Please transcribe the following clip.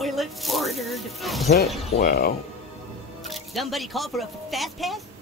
Toilet ordered. Wow. Somebody call for a fast pass?